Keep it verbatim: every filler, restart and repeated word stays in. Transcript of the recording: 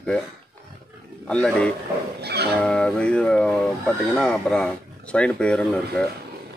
அல்லடி, இது பார்த்திங்கன்னா அப்புறம் ஸ்வைன் பேருன்னு இருக்குது.